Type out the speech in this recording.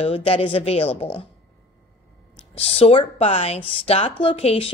That is available. Sort by stock location.